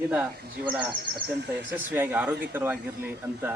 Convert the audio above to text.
ಮುಂದಿನ ಜೀವನ ಅತ್ಯಂತ ಯಶಸ್ವಿಯಾಗಿ ಆರೋಗ್ಯಕರವಾಗಿರಲಿ ಅಂತ.